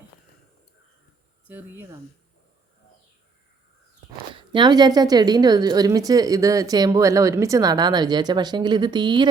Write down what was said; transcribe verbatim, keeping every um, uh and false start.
ചെറിയതാണ്. ഞാൻ വിചാരിച്ച ആ ചെടീന്റെ ഒരുമിച്ച് ഇത് ചേമ്പും എല്ലാം ഒരുമിച്ച് നടാമെന്നാണ് വിചാരിച്ചത്. പക്ഷേങ്കിൽ ഇത് തീരെ.